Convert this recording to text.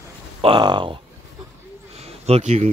Wow. Look, you can